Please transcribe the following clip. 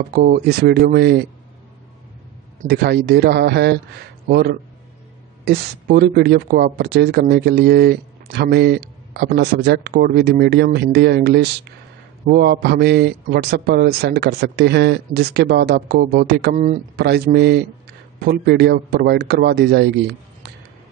आपको इस वीडियो में दिखाई दे रहा है। और इस पूरी पीडीएफ को आप परचेज़ करने के लिए हमें अपना subject code with medium Hindi या इंग्लिश वो आप हमें व्हाट्सएप पर सेंड कर सकते हैं, जिसके बाद आपको बहुत ही कम प्राइस में full PDF provide करवा दी जाएगी।